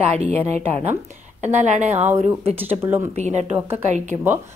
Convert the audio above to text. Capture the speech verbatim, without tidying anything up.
Add ചെയ്യാനായിട്ടാണ്. എന്നാലാണ് ആ ഒരു വെജിറ്റബിളും പീനട്ടും ഒക്കെ കഴിക്കുമ്പോൾ.